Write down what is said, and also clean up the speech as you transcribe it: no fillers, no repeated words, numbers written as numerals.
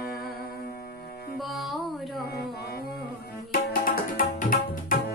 বরণিয়া।